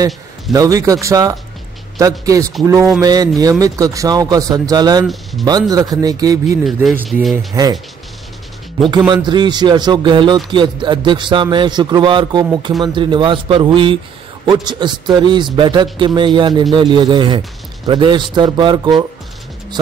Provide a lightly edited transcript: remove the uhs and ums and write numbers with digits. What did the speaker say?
9वीं कक्षा तक के स्कूलों में नियमित कक्षाओं का संचालन बंद रखने के भी निर्देश दिए हैं। मुख्यमंत्री श्री अशोक गहलोत की अध्यक्षता में शुक्रवार को मुख्यमंत्री निवास पर हुई उच्च स्तरीय बैठक के में यह निर्णय लिए गए हैं। प्रदेश स्तर पर।